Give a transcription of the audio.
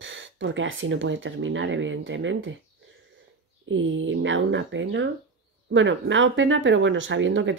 Porque así no puede terminar, evidentemente. Y me ha dado una pena. Bueno, me ha dado pena, pero bueno, sabiendo que